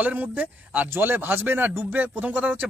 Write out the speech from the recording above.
জলের মধ্যে, আর জলে ভাসবে না ডুববে, প্রথম কথা হচ্ছে।